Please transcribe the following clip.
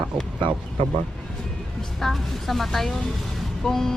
Okta, okta ba? Basta, sa mata yun. Kung